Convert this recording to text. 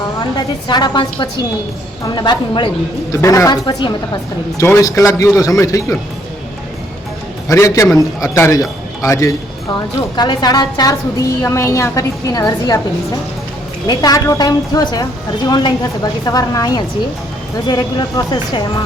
અંદાજે 5:30 પછીની અમને બાતમી મળેલી હતી. તો બેન, 5:30 પછી અમે તપાસ કરેલી છે. 24 કલાક જેવો તો સમય થઈ ગયો ને, ફરિયાદ કેમ અત્યારે જ આજે? જો કાલે 4:30 સુધી અમે અહીંયા કરી હતી ને અરજી આપેલી છે. લેતા આટલો ટાઈમ થયો છે, અરજી ઓનલાઈન થશે, બાકી સવારના અહીંયા છીએ. તો જે રેગ્યુલર પ્રોસેસ છે એમાં.